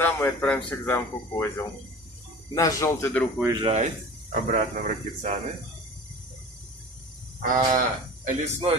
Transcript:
Мы отправимся к замку Козел. Наш желтый друг уезжает обратно в Рокицаны. А лесной